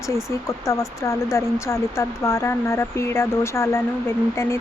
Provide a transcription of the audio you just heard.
చేసి కొత్త వస్త్రాలు ధరించాలి. తద్వారా నరపీడ దోషాలను వెంటనే.